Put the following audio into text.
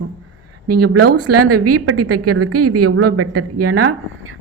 நீங்கள் ப்ளவுஸில் அந்த வி பட்டி தைக்கிறதுக்கு இது எவ்வளோ பெட்டர். ஏன்னா